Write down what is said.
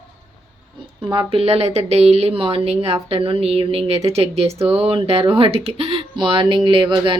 మా పిల్లలు అయితే daily morning, afternoon, evening అయితే చెక్ చేస్తూ ఉంటారు వాటికి. మార్నింగ్ లేవగానే.